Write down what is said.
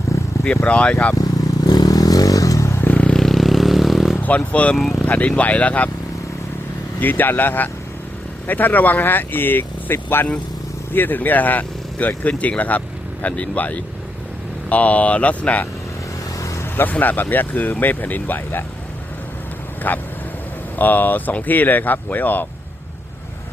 เรียบร้อยครับ confirm แผ่นดินไหวแล้วครับ ยืนยันแล้วฮะ ให้ท่านระวังฮะ อีก 10 วันที่จะถึงเนี่ยฮะ เกิดขึ้นจริงแล้วครับ แผ่นดินไหวลักษณะแบบเนี้ยคือเมฆแผ่นดินไหวแล้วครับสองที่เลยครับ หวยออก